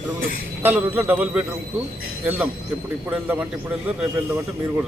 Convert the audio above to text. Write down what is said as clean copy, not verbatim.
రూమ్లు చాలా రూట్లో డబుల్ బెడ్రూమ్కు వెళ్దాం. ఇప్పుడు వెళ్దాం అంటే ఇప్పుడు వెళ్దాం, రేపు వెళ్దాం అంటే మీరు కూడా.